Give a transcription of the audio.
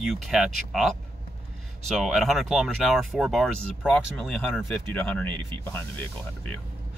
You catch up. So at 100 kilometers an hour, 4 bars is approximately 150 to 180 feet behind the vehicle ahead of you.